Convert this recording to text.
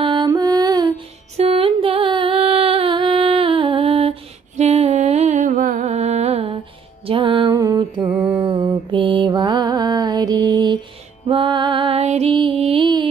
सुंदर वा जाऊं तो पे वारी वारी।